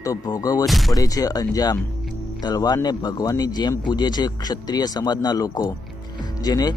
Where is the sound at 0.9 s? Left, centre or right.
Left.